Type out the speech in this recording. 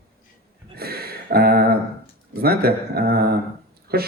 Знаєте, хочу.